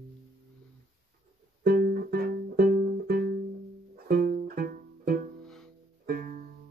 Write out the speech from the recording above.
(no speech)